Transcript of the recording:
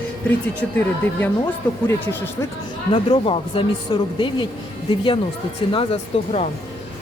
34,90 курячий шашлик на дровах замість 49,90, ціна за 100 грам.